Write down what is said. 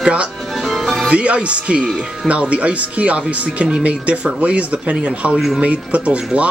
Got the ice key. Now the ice key obviously can be made different ways depending on how you put those blocks.